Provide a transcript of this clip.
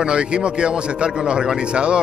Bueno, dijimos que íbamos a estar con los organizadores.